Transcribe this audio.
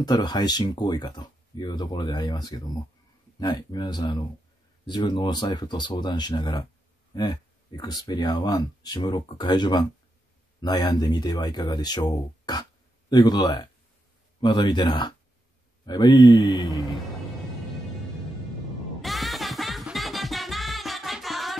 たる配信行為かというところでありますけども、はい、皆さん、自分のお財布と相談しながら、ね、Xperia 1 SIM ロック解除版、悩んでみてはいかがでしょうか。ということで、また見てな。バイバイ。